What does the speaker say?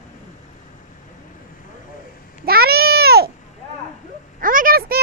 Daddy! Am I gonna stay?